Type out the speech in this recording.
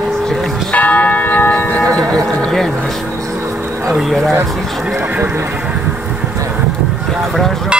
Εκκλησία και για τη γένος ο ιεράρχης. Εκφράζω.